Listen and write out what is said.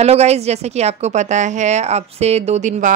Hello guys, जैसे कि आपको पता है अब से 2 दिन बाद।